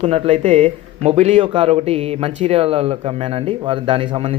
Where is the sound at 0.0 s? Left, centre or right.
Right.